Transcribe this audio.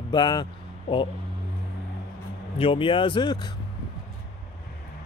A nyomjelzők.